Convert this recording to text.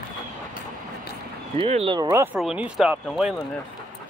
You're a little rougher when you stopped than Waylon is.